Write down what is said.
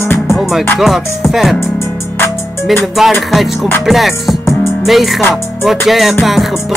Oh my god, vet. Minderwaardigheidscomplex. Mega, wat jij hebt aangebracht.